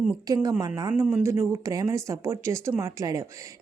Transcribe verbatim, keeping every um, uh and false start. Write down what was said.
ముఖ్యంగా మా నాన్న ముందు నువ్వు ప్రేమని సపోర్ట్ చేస్తూ మాట్లాడావు.